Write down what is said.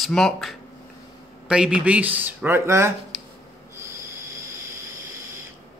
Smok Baby Beast right there.